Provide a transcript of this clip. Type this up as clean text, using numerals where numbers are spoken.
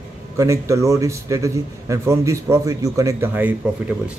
Connect the low risk strategy, and from this profit you connect the high profitable.